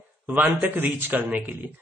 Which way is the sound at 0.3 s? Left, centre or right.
Centre.